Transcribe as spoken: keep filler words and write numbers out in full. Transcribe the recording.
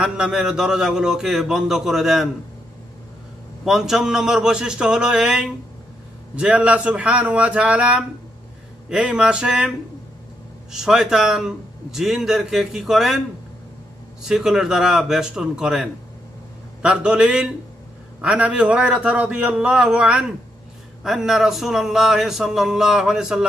জাহান্নামের দরজাগুলোকে বন্ধ করে দেন। পঞ্চম নম্বর বৈশিষ্ট্য হলো এই যে আল্লাহ সুবহানাহু ওয়া তাআলা এই মাসে শয়তান জিনদেরকে কি করেন? শিকলের দ্বারা বেষ্টন করেন। তার দলিল, আন আবি হুরায়রা রাদিয়াল্লাহু আনহু আন্না রাসূলুল্লাহ সাল্লাল্লাহু আলাইহি সাল্লাম।